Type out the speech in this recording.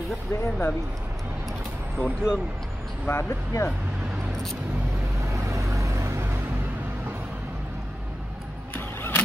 Rất dễ là bị tổn thương và đứt nha.